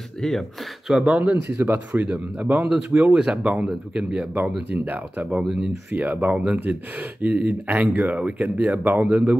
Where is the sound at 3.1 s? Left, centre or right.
Centre.